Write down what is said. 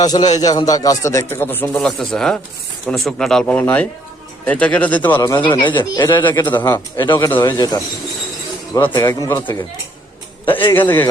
আসলে এই যে এখন গাছটা দেখতে কত সুন্দর লাগতেছে, হ্যাঁ, কোনো শুকনা ডালপালা নাই। এটা কেটে দিতে পারো মেজবেন, এই যে এটা এটা কেটে দাও, হ্যাঁ এটাও কেটে দাও, এই যে এটা গোড়ার থেকে, একদম গোড়ার থেকে, এইখান থেকে।